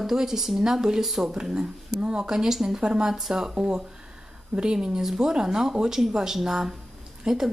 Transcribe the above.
Году эти семена были собраны. Ну, а, конечно, информация о времени сбора, она очень важна. Это